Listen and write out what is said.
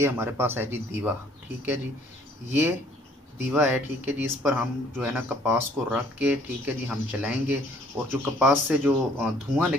ये हमारे पास है जी दीवा, ठीक है जी, ये दीवा है, ठीक है जी। इस पर हम जो है ना कपास को रख के, ठीक है जी, हम जलाएंगे और जो कपास से जो धुआं।